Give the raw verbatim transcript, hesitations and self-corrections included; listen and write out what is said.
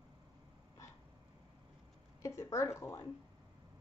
It's a vertical one.